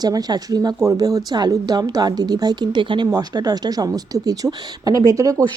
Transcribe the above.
আমার শাশুড়ি মা করবে হচ্ছে আলুর দম। তো আর দিদিভাই কিন্তু এখানে মশলা টশলা সমস্ত কিছু মানে ভেতরে।